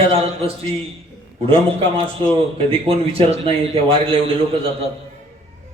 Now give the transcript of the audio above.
दारात बसती, कुठं मुक्काम असतो, कधी कोण विचारत नाही. त्या वारीला एवढे लोक जातात.